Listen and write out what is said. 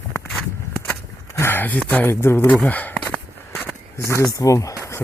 Вітають друг друга з Різдвом.